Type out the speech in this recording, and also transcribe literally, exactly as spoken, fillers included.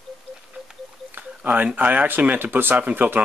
I, I actually meant to put Syphon Filter